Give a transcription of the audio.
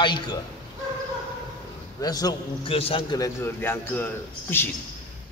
一个，那时候五个、三个、那个两个不行。